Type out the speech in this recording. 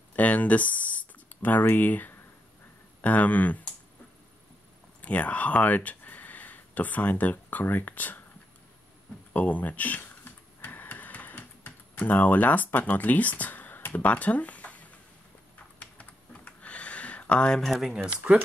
And this very hard to find the correct O match. Now, last but not least, the button. I'm having a script.